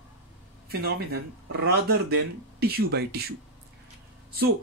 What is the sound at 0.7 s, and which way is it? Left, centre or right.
Speech, right.